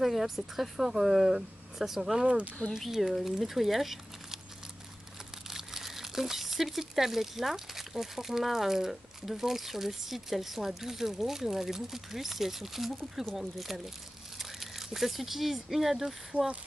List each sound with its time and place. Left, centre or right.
0.0 s speech: centre
2.2 s speech: right
2.8 s speech: centre
5.5 s speech: centre
14.4 s a sound: centre
15.0 s speech: centre